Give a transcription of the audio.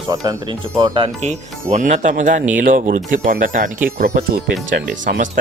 స్వతంత్రించుకోవటానికి, ఉన్నతముగా నీలో వృద్ధి పొందటానికి కృప చూపించండి. సమస్త